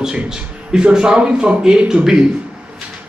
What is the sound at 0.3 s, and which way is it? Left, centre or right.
Speech, centre.